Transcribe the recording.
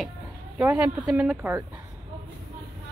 Go ahead and put them in the cart.